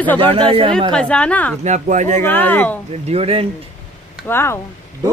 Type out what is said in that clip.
जबरदस्त है खजाना। इसमें आपको आ जाएगा एक डिओड्रेंट। वाओ।